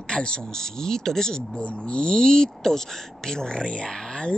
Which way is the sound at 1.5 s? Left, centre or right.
Left.